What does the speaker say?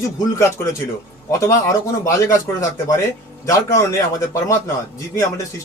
ভুল কাজ করেছিল অথবা আরো কোনো বাজে কাজ করে থাকতে পারে, যার কারণে আমাদের পরমাত্মা যিনি আমাদের